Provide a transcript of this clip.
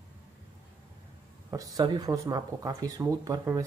और सभी फ़ोन्स में आपको काफ़ी स्मूथ परफॉर्मेंस।